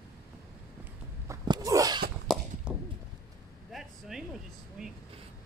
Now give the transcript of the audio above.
That seam or just swing?